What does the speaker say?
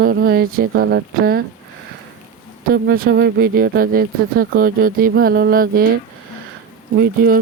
হয়েছে কালারটা। তোমরা সবাই ভিডিওটা দেখতে থাকো, যদি ভালো লাগে ভিডিও।